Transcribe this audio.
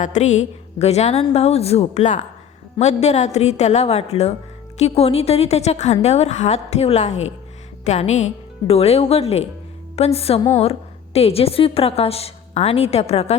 रात्री गजानन भाऊ झोपला. मध्यरात्री त्याला वाटलं की कोणीतरी त्याच्या खांद्यावर हात ठेवला आहे. त्याने डोळे उघडले, पण समोर तेजस्वी प्रकाश आणि त्या प्रकाशात.